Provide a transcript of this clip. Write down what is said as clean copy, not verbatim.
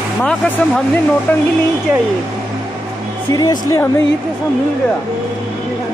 माँ कसम हमने नौटंकी नहीं किया ये, सीरियसली हमें ये पैसा मिल गया।